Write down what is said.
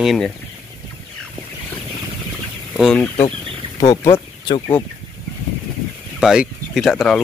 Ya. Untuk bobot cukup baik, tidak terlalu.